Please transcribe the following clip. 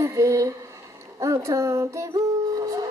Entendez-vous?